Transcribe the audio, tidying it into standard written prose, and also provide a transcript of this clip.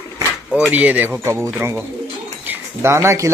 और ये देखो कबूतरों को दाना खिला।